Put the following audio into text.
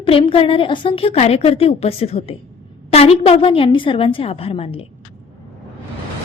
प्रेम करणारे असंख्य कार्यकर्ते उपस्थित होते. तारिक बागवान यांनी सर्वांचे आभार मानले.